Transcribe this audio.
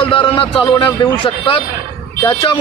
हवालदारांना चालवण्यास देऊ शकतात. त्याच्यामुळे.